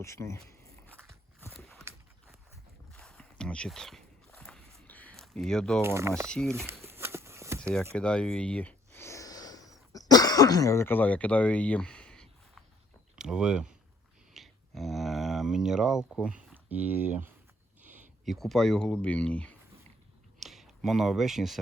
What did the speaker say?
Значить, йодована сіль. Це я кидаю її. Я вже казав, я кидаю її в мінералку і купаю голубів в ній. Можна обичній.